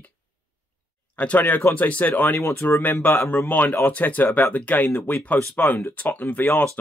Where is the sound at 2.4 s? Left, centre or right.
Left.